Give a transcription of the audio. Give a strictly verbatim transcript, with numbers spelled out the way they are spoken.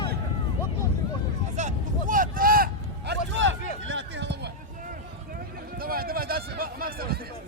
Назад! Вот, да! Артем! Илья, ты головой. Давай, давай, дальше. Ма- Макса разрез.